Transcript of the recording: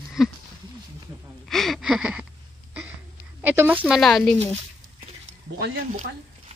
Ito mas malalim oh. Bukal yan, bukal.